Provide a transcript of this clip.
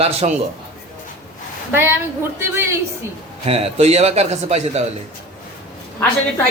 কার সঙ্গ? ভাই, আমি ঘুরতে বেরিয়েছি। হ্যাঁ, তো ইয়াবা কার কাছে পাইছে তাহলে? আসেন একটু।